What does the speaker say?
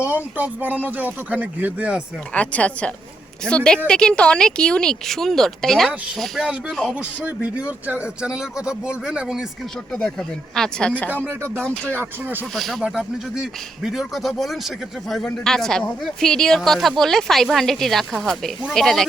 Long tops বানানো যায় অতখানি ঘের দেয়া আছে। আচ্ছা আচ্ছা, সো দেখতে কিন্তু অনেক ইউনিক, সুন্দর, তাই না? যারা শপে আসবেন অবশ্যই ভিডিওর চ্যানেলের কথা বলবেন এবং স্ক্রিনশটটা দেখাবেন। আচ্ছা। এমনিতে আমরা এটা দাম চাই 800-900 টাকা, বাট আপনি যদি ভিডিওর কথা বলেন সেক্ষেত্রে 500 রাখা হবে। ভিডিওর কথা বললে 500ই রাখা হবে। এটা।